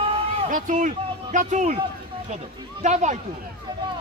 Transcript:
Gacul! Gacul! Środek. Dawaj tu!